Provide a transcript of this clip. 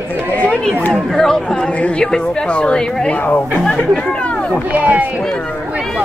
You need some girl power. You especially, right? Wow. Yay. We love.